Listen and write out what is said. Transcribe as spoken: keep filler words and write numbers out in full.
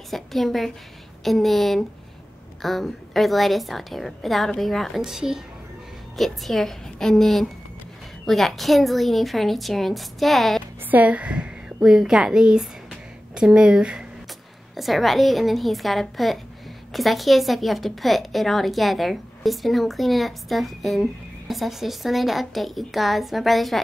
September, and then, um, or the latest October, but that'll be right when she gets here. And then we got Kinsley new furniture instead. So we've got these to move. That's what we're about to do, and then he's got to put, because IKEA stuff, you have to put it all together. Just been home cleaning up stuff and stuff, so just wanted to update you guys. My brother's about